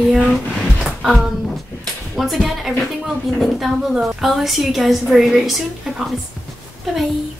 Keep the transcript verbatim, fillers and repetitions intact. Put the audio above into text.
Um, once again, everything will be linked down below. I will see you guys very, very soon. I promise. Bye bye.